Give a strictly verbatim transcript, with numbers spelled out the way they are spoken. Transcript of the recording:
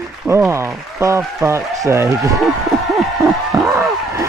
Oh, for fuck's sake.